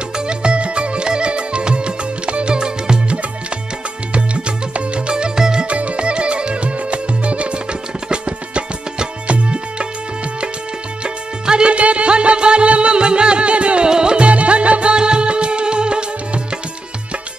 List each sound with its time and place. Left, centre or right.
0.3 s music: right
4.1 s music: right
5.1 s music: right
5.7 s music: right
11.4 s music: right
11.7 s music: right
13.8 s music: right